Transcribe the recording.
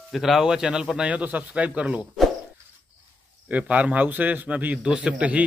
दिख रहा होगा, चैनल पर नहीं हो तो सब्सक्राइब कर लो। ये फार्म हाउस है, इसमें भी 2 शिफ्ट ही।